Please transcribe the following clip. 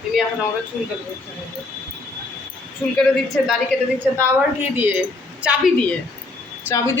তিনি এখন আমাকে চুল কেটে দিচ্ছে, চুল কেটে দিচ্ছে, দাড়ি কেটে দিচ্ছে, তা আবার কি দিয়ে? চাবি দিয়ে, চাবি।